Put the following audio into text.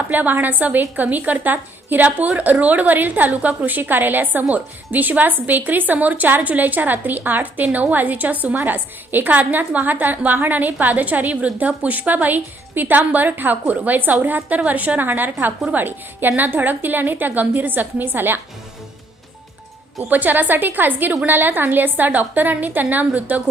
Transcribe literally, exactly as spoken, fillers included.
आपल्या वाहनाचा वेग कमी करतात. हिरापूर रोडवरील तालुका कृषी कार्यालयासमोर विश्वास बेकरी समोर चार जुलैच्या रात्री आठ ते नऊ वाजेच्या सुमारास एका अज्ञात वाहता- वाहनाने पादचारी वृद्ध पुष्पाबाई पितांबर ठाकूर, वय चौऱ्याहत्तर वर्ष, राहणार ठाकूरवाडी यांना धडक दिल्याने त्या गंभीर जखमी झाल्या. उपचारासाठी खासगी रुग्णालयात आणले असता डॉक्टरांनी त्यांना मृत.